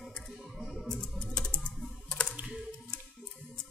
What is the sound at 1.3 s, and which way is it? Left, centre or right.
Typing, centre.